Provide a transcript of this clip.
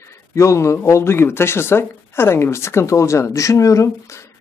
yolunu olduğu gibi taşırsak herhangi bir sıkıntı olacağını düşünmüyorum.